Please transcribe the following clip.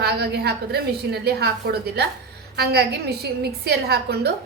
ಹಾಗಾಗಿ ಹಾಕಿದ್ರೆ ಮಿಷಿನಲ್ಲಿ ಹಾಕ್ಕೊಡೋದಿಲ್ಲ. ಹಾಗಾಗಿ ಮಿಕ್ಸಿಯಲ್ಲಿ ಹಾಕ್ಕೊಂಡು.